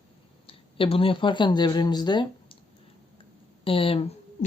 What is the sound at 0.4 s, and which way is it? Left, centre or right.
Speech, left.